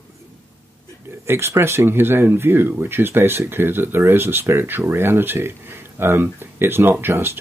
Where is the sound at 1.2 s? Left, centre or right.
Right.